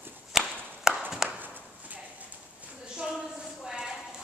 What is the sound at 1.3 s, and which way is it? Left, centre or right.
Clip-clop, right.